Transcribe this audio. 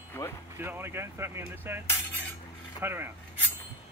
What? Do that one again. Threaten me on this side. Cut around.